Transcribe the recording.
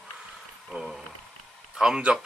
다음 작품.